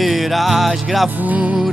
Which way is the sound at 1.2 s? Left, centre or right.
Right.